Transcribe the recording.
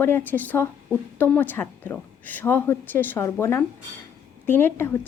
পরে আছে স উত্তম ছাত্র, স হচ্ছে সর্বনাম। তিনেরটা হচ্ছে।